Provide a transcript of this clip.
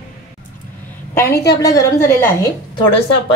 Pan इथे आपला गरम झालेला आहे. थोडंसं आपण